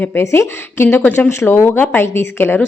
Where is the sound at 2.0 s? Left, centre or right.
Left.